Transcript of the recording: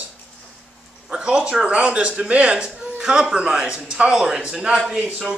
Our culture around us demands compromise and tolerance and not being so